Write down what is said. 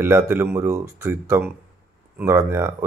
എല്ലാത്തിലും ഒരു സ്ത്രീത്വം നിറഞ്ഞ.